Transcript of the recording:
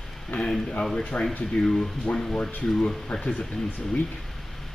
And we're trying to do one or two participants a week.